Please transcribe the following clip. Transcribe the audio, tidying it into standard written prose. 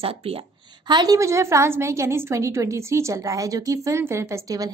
साथ प्रिया। हाल ही में जो है फ्रांस में कैनिस 2023 चल रहा है, जो कि फिल्म फेस्टिवल।